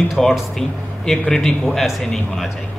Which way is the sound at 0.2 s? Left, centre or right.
Centre.